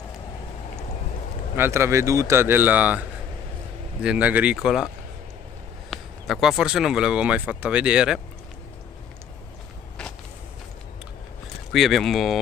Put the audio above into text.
Un'altra veduta dell'azienda agricola. Da qua forse non ve l'avevo mai fatta vedere. Qui abbiamo